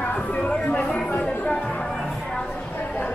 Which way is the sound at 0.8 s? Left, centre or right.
Centre.